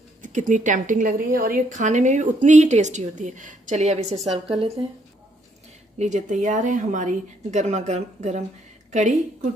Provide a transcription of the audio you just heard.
कितनी टेम्पटिंग लग रही है और ये खाने में भी उतनी ही टेस्टी होती है। चलिए अब इसे सर्व कर लेते हैं। लीजिए, तैयार है हमारी गर्मा गर्म कढ़ी।